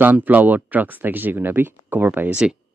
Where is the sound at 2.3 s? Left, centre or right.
Centre.